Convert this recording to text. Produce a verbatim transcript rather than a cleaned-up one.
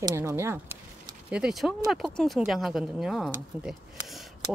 내놓으면 얘들이 정말 폭풍 성장하거든요. 근데.